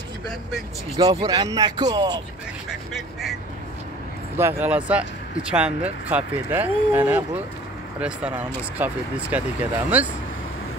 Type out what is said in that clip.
Gafur Annakov. Xudo xohlasa Ichangi kafeda, mana bu restoranimiz, kafe, diskotekadamiz.